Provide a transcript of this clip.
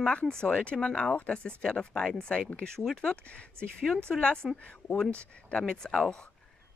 Machen sollte man auch, dass das Pferd auf beiden Seiten geschult wird, sich führen zu lassen und damit es auch